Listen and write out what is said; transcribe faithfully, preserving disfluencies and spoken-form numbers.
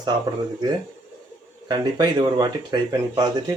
சாப்பிட்றதுக்கு. கண்டிப்பாக இது ஒரு வாட்டி ட்ரை பண்ணி பார்த்துட்டு.